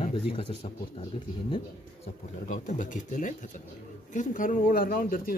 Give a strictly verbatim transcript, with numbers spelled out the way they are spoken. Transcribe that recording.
በዚህ ከስር support አድርገህ ይሄንን support አድርገህ አውጥተህ በ kettle ላይ ታጸዳዋለህ። ምክንያቱም ካልሆነ all around dirty።